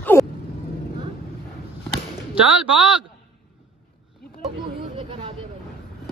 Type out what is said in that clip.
चल भाग।